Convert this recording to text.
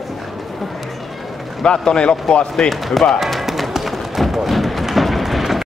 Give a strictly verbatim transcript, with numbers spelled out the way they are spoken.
Hyvä Toni, loppuun asti. Hyvä.